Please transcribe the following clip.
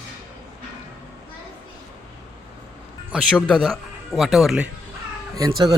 अशोकदादा वाटावरले यांचा.